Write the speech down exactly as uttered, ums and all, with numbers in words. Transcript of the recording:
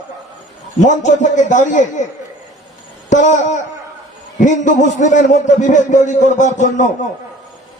মঞ্চ থেকে দাঁড়িয়ে তারা হিন্দু মুসলিমের মধ্যে বিভেদ তৈরি করবার জন্য।